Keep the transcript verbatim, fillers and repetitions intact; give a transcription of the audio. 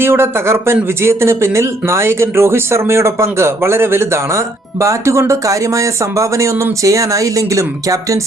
ഇന്ത്യയുടെ തകർപ്പൻ വിജയത്തിന് പിന്നിൽ നായകൻ രോഹിത് ശർമ്മയുടെ പങ്ക് വളരെ വലുതാണ്. ബാറ്റ് കൊണ്ട് കാര്യമായ സംഭാവനയൊന്നും ചെയ്യാനായില്ലെങ്കിലും ക്യാപ്റ്റൻസി.